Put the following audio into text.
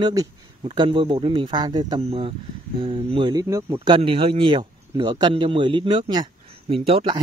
Nước đi, 1 cân vôi bột mình pha tầm 10 lít nước, 1 cân thì hơi nhiều, nửa cân cho 10 lít nước nha. Mình chốt lại.